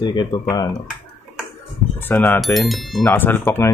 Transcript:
Kahit pa paano. Buksan natin. Yung nakasalpak ngayon.